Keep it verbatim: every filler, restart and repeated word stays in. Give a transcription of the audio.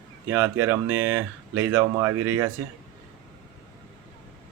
ત્યાં અત્યારે અમને લઈ જવામાં આવી રહ્યા છે.